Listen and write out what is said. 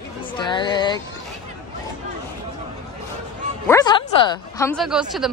Static. Where's Hamza? Hamza goes to the